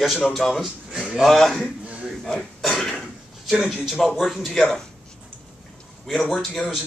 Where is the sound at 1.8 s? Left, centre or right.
Right.